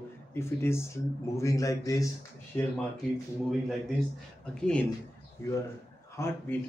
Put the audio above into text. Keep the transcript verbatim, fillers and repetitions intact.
If it is moving like this, share market moving like this, again your heartbeat.